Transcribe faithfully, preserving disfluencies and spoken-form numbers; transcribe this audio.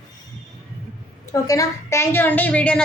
ఓకేనా? Thank you అండి. ఈ వీడియో.